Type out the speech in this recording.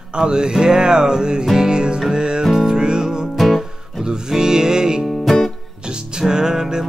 All the hell that he has lived through. Well, the VA just turned him.